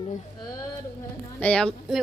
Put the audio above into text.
Yog me.